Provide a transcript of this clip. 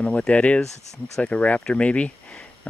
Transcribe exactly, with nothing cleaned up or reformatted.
Don't know what that is. It looks like a raptor maybe.